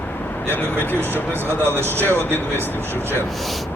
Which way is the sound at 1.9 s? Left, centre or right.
Left.